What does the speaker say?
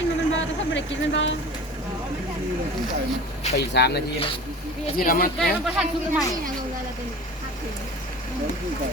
มันบ่แต่คนบ่ได้กินมันบ่ ไปอีก3 นาทีนะ ที่เรามา ไก่มันบ่ทันสุกใหม่